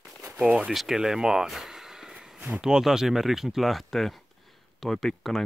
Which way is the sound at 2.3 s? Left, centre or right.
Right.